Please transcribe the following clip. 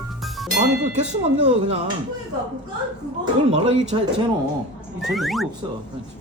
아니 그 개수만 넣어 그냥. 그러니까 그거. 그걸 말라 이 제노. 이 제 이유 없어. 그냥.